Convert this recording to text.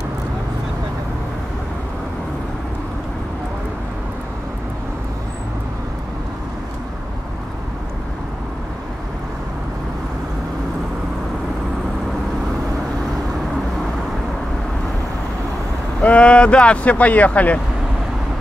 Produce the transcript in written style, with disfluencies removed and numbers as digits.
Да, все поехали.